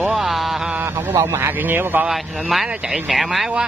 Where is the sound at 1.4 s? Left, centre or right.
Right.